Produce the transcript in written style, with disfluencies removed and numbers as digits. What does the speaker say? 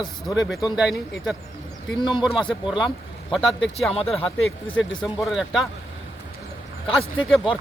ধরে বেতন দেয়নি, এটা 3 নম্বর মাসে পড়লাম। হঠাৎ দেখছি আমাদের হাতে 31শে ডিসেম্বরের একটা কাজ থেকে।